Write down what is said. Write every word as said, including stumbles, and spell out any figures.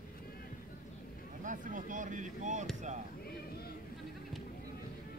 Al massimo torni di corsa.